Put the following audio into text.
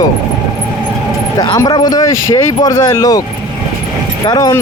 তা আমরা বোধহয় সেই পর্যায়ের লোক, কারণ।